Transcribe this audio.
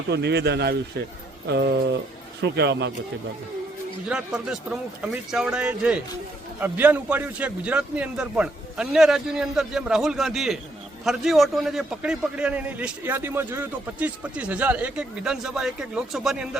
મોટું નિવેદન આવ્યું છે, શું કહેવા માંગો છો એ બાબતે? ગુજરાત પ્રદેશ પ્રમુખ અમિત ચાવડાએ જે અભિયાન ઉપાડ્યું છે ગુજરાતની અંદર પણ અન્ય રાજ્યોની અંદર જેમ રાહુલ ગાંધીએ ફરજી ઓટોને જે પકડી પકડી અને એની લિસ્ટ યાદીમાં જોયું તો 25-25 હજાર એક એક વિધાનસભા, એક એક લોકસભાની અંદર.